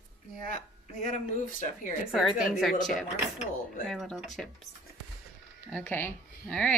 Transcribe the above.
Yeah, we gotta move stuff here. So it's gotta be a Our things are little bit more chips. full, but Our little chips. Okay. All right.